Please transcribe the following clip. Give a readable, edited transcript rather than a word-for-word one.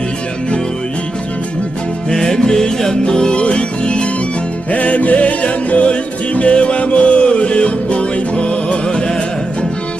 Meia-noite, é meia-noite, é meia-noite, meu amor, eu vou embora.